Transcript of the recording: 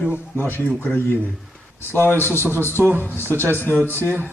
Нашої України. Слава Ісусу Христу, всечесні Отці!